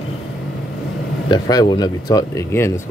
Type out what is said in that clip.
That probably will not be taught again.